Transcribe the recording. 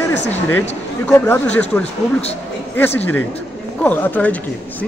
Esse direito e cobrar dos gestores públicos esse direito. Qual? Através de quê?